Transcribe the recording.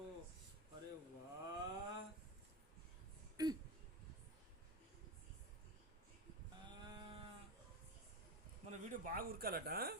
అరే వా, మన వీడియో బాగా ఉరకాలట.